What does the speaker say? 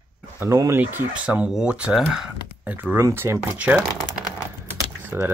I normally keep some water at room temperature so that